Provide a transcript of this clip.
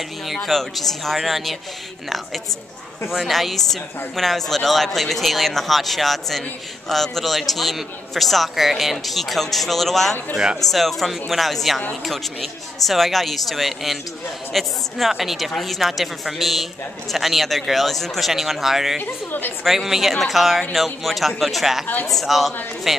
Being your coach, is he harder on you? No, it's when I was little, I played with Haley in the Hot Shots and a littler team for soccer, and he coached for a little while. Yeah. So from when I was young, he coached me. So I got used to it, and it's not any different. He's not different from me to any other girl. He doesn't push anyone harder. Right when we get in the car, no more talk about track. It's all family.